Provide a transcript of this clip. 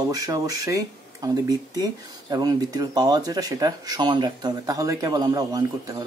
অবশ্যই অবশ্যই আমাদের ভিত্তি এবং ভিত্তির পাওয়ার যেটা সেটা সমান রাখতে হবে, তাহলে কেবল আমরা 1 করতে পারবো।